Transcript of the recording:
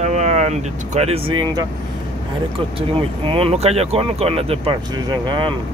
Abandi tukarizinga, ariko turi mu umuntu ukajya kubona ukabona adepanshirije nka hano.